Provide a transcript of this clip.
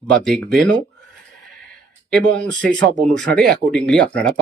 বা দেখবেনও, এবং সেই সব অনুসারে অ্যাকর্ডিংলি আপনারা।